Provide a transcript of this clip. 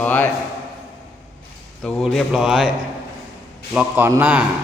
ร้อย ตูเรียบร้อย ล็อกก่อนหน้า